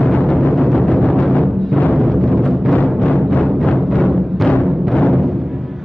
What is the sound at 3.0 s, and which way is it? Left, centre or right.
Timpani, left.